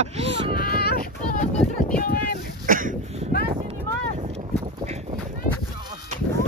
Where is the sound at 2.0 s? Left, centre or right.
Left.